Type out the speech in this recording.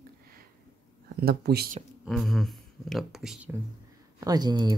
Допустим. Угу, допустим. Давайте не.